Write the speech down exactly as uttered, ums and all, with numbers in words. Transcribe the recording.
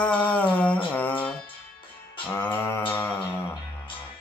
Ah.